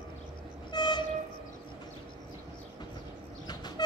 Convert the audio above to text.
(no speech)